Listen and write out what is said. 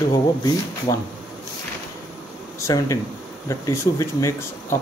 হ'ব B1। 17. The tissue which makes up